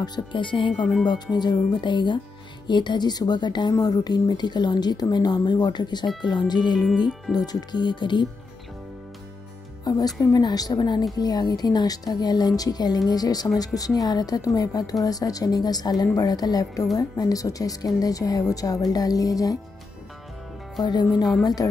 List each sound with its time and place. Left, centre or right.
0.0 s speech: left
1.0 s a woman's voice: left
9.9 s music: left
10.3 s a woman's voice: left
20.8 s a woman's voice: left